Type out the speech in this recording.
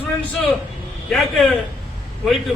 Students ಯಾಕೆ white?